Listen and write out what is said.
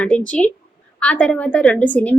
నటించి ఆ తర్వాత రెండు సినిమా.